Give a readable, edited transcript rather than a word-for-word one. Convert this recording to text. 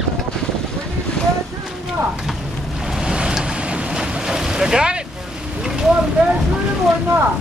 We need to measure it or not? You got it? Do we want to measure him or not?